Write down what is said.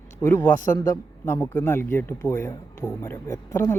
ഒരു വസന്തം നമുക്ക് നൽകിയിട്ട് പോയ പൂമരം എത്ര നല്ല.